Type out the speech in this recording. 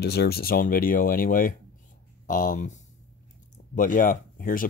Deserves its own video anyway. But yeah, here's a